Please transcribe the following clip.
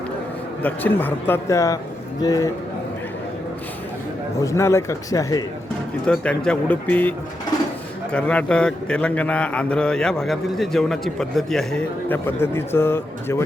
दक्षिण भारतातल्या जे भोजनालय कक्ष आहे, तिथं त्यांच्या उडुपी, कर्नाटक, तेलंगणा, आंध्र या भागातील जे जेवणाची पद्धती आहे, त्या पद्धतीचं जेवण.